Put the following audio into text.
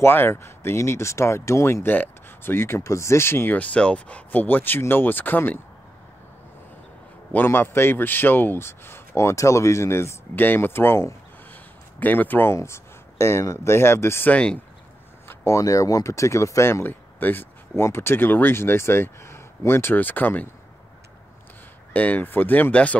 Acquire, then you need to start doing that so you can position yourself for what you know is coming. One of my favorite shows on television is Game of Thrones. Game of Thrones. And they have this saying on there, one particular family, one particular region, they say, winter is coming. And for them, that's a